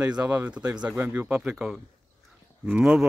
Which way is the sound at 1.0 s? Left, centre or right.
Right.